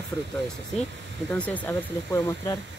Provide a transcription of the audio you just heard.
Fruto eso, ¿sí? Entonces, a ver si les puedo mostrar.